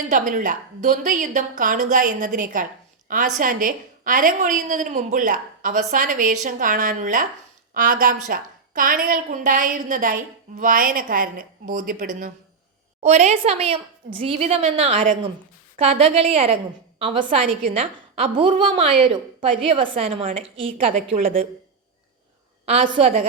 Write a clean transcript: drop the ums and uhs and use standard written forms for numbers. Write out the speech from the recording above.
തമ്മിലുള്ള ദ്വന്ദ്വയുദ്ധം കാണുക എന്നതിനേക്കാൾ ആശാന്റെ അരങ്ങൊഴിയുന്നതിനു മുമ്പുള്ള അവസാന വേഷം കാണാനുള്ള ആകാംക്ഷ കാണികൾക്കുണ്ടായിരുന്നതായി വായനക്കാരന് ബോധ്യപ്പെടുന്നു. ഒരേ സമയം ജീവിതമെന്ന അരങ്ങും കഥകളി അരങ്ങും അവസാനിക്കുന്ന അപൂർവമായൊരു പര്യവസാനമാണ് ഈ കഥയ്ക്കുള്ളത്. ആസ്വാദകർ.